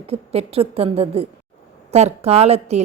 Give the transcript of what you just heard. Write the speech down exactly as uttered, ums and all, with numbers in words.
பெற்றுத்தந்தது. தற்காலத்தில்.